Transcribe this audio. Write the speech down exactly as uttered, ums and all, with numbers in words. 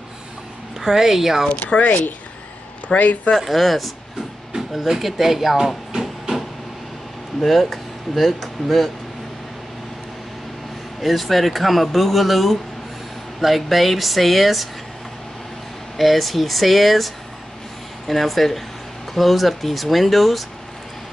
Pray, y'all. Pray. Pray for us. But look at that, y'all. Look, look, look. It's for to come a boogaloo, like Babe says, as he says. And I'm finna close up these windows.